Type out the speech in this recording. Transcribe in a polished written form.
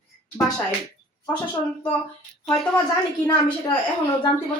বাসায়। প্রশাসন তো হয়তোবা জানে কি না আমি সেটা এখনো জানতে পারছি।